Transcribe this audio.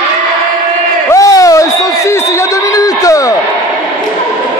Oh, ils sont 6 il y a 2 minutes.